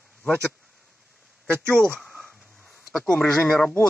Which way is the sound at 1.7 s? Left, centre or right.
Centre.